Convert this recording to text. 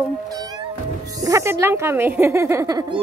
Hatid lang kami.